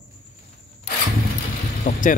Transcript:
Tokcer.